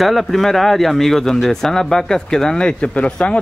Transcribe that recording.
Está la primera área, amigos, donde están las vacas que dan leche, pero están